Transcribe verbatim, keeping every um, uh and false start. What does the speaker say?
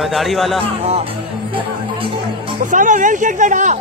दाढ़ी वाला। हाँ।